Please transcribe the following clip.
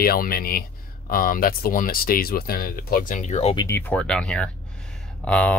Mini. That's the one that stays within it. It plugs into your OBD port down here.